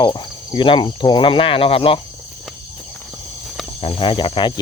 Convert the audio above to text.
อยู่นำท่งนำนาเนาะครับเนาะ การหาอยากหากิน